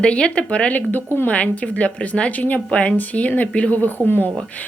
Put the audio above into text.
Даєте перелік документів для призначення пенсії на пільгових умовах.